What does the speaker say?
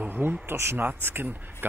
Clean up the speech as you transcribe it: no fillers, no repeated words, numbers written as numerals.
Hunter Schnatzgen.